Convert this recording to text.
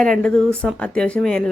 2 ദിവസം അത്യാവശ്യം വേനൽ.